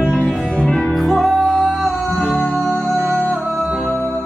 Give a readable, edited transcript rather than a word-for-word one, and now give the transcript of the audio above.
Crois.